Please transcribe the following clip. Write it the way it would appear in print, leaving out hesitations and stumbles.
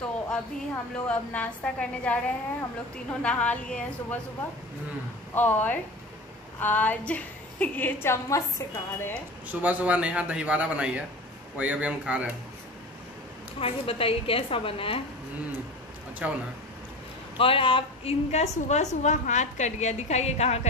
तो अभी हम लोग अब नाश्ता करने जा रहे हैं। हम लोग तीनों नहा लिए हैं सुबह सुबह और आज ये चम्मच से खा रहे हैं। सुबह सुबह नेहा दहीवड़ा बनाई है, वही अभी हम खा रहे हैं। खा के बताइए कैसा बना है। अच्छा बना। और आप इनका सुबह सुबह हाथ कट गया, दिखाइए कहाँ।